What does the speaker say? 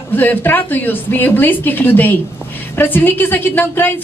Втратою своїх близьких людей. Працівники Західноукраїнського